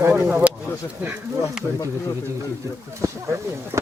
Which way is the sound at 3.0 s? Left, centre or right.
Right.